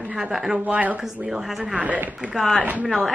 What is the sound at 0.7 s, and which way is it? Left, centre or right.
Speech, right.